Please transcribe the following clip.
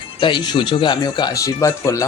তাই সুযোগে আমি ওকে আশীর্বাদ করলাম।